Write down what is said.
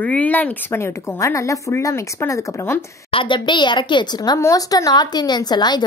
ஃபுல்லாக மிக்ஸ் பண்ணி விட்டுக்கோங்க. நல்லா ஃபுல்லாக மிக்ஸ் பண்ணதுக்கப்புறமா அதை அப்படியே இறக்கி வச்சுருங்க. மோஸ்ட்டாக நார்த் இந்தியன்ஸ் எல்லாம் இது.